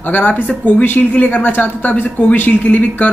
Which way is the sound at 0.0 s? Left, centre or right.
Left.